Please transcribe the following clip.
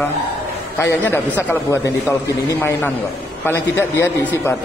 Kayaknya tidak bisa kalau buat Handy Talkie ini mainan kok. Paling tidak dia diisi baterai.